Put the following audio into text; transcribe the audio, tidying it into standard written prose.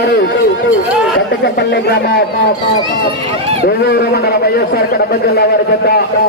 కట్టికపల్లి గ్రామం, దువ్వూరు మండలం, వైఎస్ఆర్ కడప జిల్లా వారి జత.